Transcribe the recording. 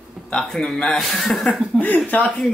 Talking the man. Talking.